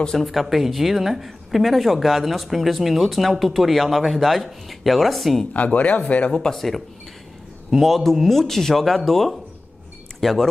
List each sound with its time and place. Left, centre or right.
0.0 s speech: centre
0.3 s speech: centre
5.5 s speech: left
6.3 s speech: centre